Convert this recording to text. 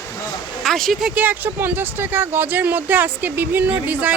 80 থেকে 150 টাকা গজের মধ্যে আজকে বিভিন্ন ডিজাইন।